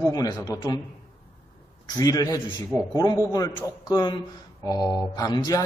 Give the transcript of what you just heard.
부분에서도 좀 주의를 해주시고 그런 부분을 조금 방지하시는.